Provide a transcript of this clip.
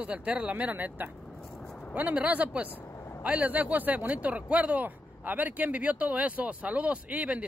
Del Terra, la mera neta. Bueno, mi raza, pues ahí les dejo este bonito recuerdo. A ver quién vivió todo eso. Saludos y bendiciones.